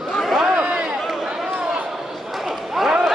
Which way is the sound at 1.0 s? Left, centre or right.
Centre.